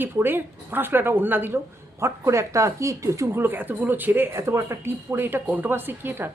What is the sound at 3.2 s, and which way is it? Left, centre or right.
Speech, right.